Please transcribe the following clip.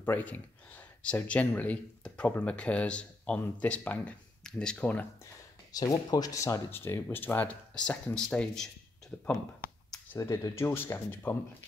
Braking. So generally the problem occurs on this bank in this corner. So what Porsche decided to do was to add a second stage to the pump. So they did a dual scavenge pump.